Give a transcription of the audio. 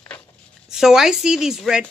So I see these red